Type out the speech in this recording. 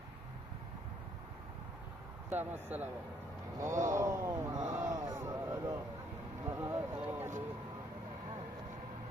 الصلوات. اللهم صل.